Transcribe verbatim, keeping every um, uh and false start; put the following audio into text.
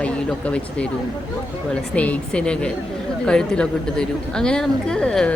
കയ്യിലൊക്കെ വെച്ച് തരും. അതുപോലെ സ്നേക്സിനൊക്കെ കഴുത്തിലൊക്കെ ഇട്ട് തരും. അങ്ങനെ നമുക്ക്.